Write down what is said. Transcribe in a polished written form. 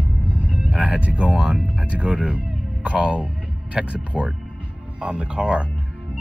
And I had to go to call tech support on the car.